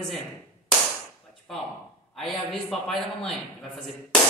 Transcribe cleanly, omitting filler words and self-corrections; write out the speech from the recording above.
Exemplo, bate palma. Aí é a vez do papai e da mamãe. Ele vai fazer.